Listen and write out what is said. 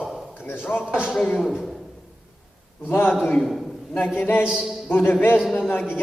Книжок. Нашою владою на кінець буде визнана.